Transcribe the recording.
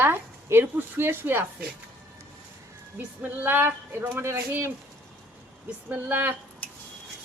এর উপর শুয়ে শুয়ে আছে। বিসমিল্লাহ রহমান রাহিম, বিসমিল্লাহ।